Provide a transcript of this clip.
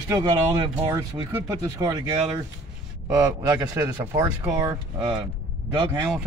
Still got all them parts. We could put this car together, but like I said, it's a parts car. Doug Hamilton.